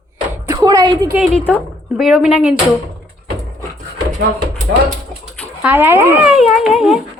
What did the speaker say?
তোরা এইদিকে এলি তো বেরোবি না কিন্তু। আয় আয় আয় আয় আয় আয়।